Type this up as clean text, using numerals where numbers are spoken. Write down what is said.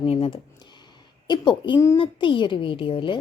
പറഞ്ഞിരുന്നത്. ഇപ്പോൾ ഇന്നത്തെ ഈ ഒരു വീഡിയോയിൽ